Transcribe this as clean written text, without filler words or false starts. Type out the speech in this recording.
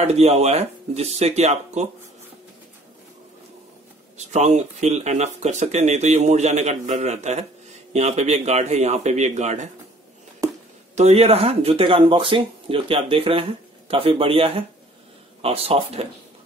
दिया हुआ है जिससे कि आपको strong feel enough कर सके, नहीं तो ये मुड़ जाने का डर रहता है। यहाँ पे भी एक गार्ड है, यहाँ पे भी एक गार्ड है। तो ये रहा जूते का अनबॉक्सिंग जो कि आप देख रहे हैं, काफी बढ़िया है और सॉफ्ट है।